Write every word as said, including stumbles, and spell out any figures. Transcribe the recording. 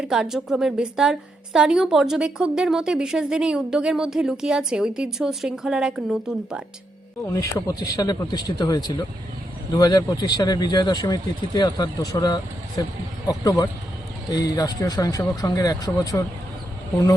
কার্যক্রমের বিস্তার। স্থানীয় পর্যবেক্ষকদের মতে, বিশেষ দিনে এই উদ্যোগের মধ্যে লুকিয়ে আছে ঐতিহ্য ও শৃঙ্খলার এক নতুন পাঠ। উনিশশো পঁচিশ সালে প্রতিষ্ঠিত হয়েছিল। দু হাজার পঁচিশ সালের বিজয়া দশমী তিথিতে, অর্থাৎ দোসরা অক্টোবর, এই রাষ্ট্রীয় স্বয়ংসেবক সংঘের একশো বছর পূর্ণ।